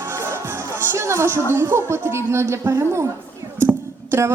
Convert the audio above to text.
Що, на вашу думку, потрібно для перемоги? Треба.